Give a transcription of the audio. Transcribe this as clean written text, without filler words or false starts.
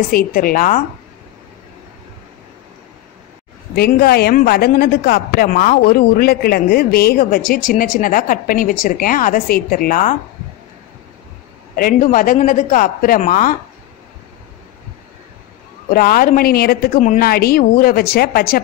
சேர்த்துடலாம். வெங்காயம் வதங்கினதுக்கு அப்புறமா ஒரு உருளைக்கிழங்கு வேக வச்சு சின்ன சின்னதாக கட் பண்ணி வச்சுருக்கேன், அதை சேர்த்துடலாம். ரெண்டும் வதங்கினதுக்கு அப்புறமா ஒரு 6 மணி நேரத்துக்கு முன்னாடி ஊற வச்ச பச்சை